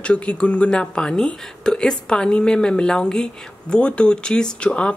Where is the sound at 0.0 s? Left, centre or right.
Centre.